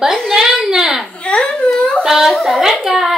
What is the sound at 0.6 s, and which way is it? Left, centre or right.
Speech, centre.